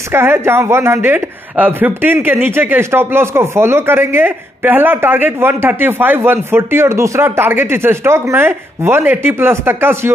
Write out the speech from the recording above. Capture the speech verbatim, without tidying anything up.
का है, जहां एक सौ पंद्रह के नीचे के स्टॉप लॉस को फॉलो करेंगे। पहला टारगेट एक सौ पैंतीस, एक सौ चालीस और दूसरा टारगेट इस स्टॉक में एक सौ अस्सी प्लस तक का।